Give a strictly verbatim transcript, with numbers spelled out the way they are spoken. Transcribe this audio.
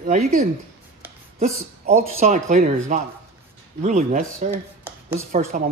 Now you can, this ultrasonic cleaner is not really necessary. This is the first time I'm